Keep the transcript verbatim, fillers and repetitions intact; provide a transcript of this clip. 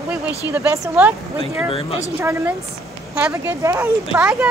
We wish you the best of luck with your Thank you very much. Fishing tournaments. Have a good day. Thank Bye, guys.